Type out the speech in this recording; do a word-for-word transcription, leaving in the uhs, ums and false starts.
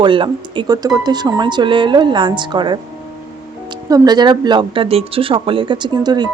করলাম। এই করতে করতে সময় চলে এলো লাঞ্চ করার। তোমরা যারা ব্লগটা দেখছো, সকলের কাছে কিন্তু।